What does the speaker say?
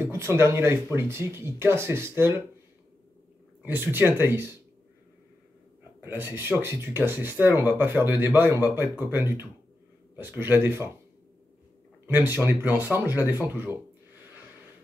Écoute son dernier live politique, il casse Estelle et soutient Thaïs. Là, c'est sûr que si tu casses Estelle, on va pas faire de débat et on va pas être copains du tout. Parce que je la défends. Même si on n'est plus ensemble, je la défends toujours.